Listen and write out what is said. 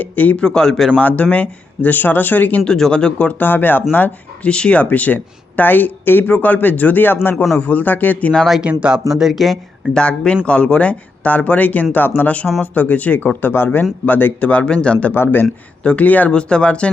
এই প্রকল্পের মাধ্যমে যে সরাসরি কিন্তু যোগাযোগ করতে হবে আপনার কৃষি অফিসে। তাই এই প্রকল্পে যদি আপনার কোনো ভুল থাকে, তিনারাই কিন্তু আপনাদেরকে ডাকবেন কল করে, তারপরেই কিন্তু আপনারা সমস্ত কিছুই করতে পারবেন বা দেখতে পারবেন, জানতে পারবেন। তো ক্লিয়ার বুঝতে পারছেন?